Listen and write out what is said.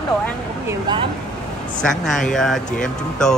Đồ ăn cũng nhiều lắm. Sáng nay chị em chúng tôi.